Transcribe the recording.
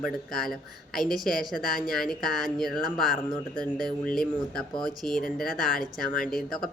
എടുക്കാമല്ലോ. അതിന്റെ ശേഷം ഇതാ ഞാൻ കഞ്ഞിവെള്ളം പാർന്നു കൊടുത്തിട്ടുണ്ട്. ഉള്ളി മൂത്തപ്പോൾ ചീരന്റെ താളിച്ചാൻ വേണ്ടി ഇതൊക്കെ.